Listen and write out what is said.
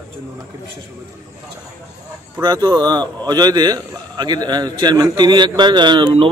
তার জন্য ওনাকে বিশেষভাবে ধন্যবাদ জানাই। প্রয়াত অজয় দে আগের চেয়ারম্যান, তিনি একবার।